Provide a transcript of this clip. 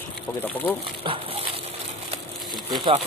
Poquito a poco. Empieza a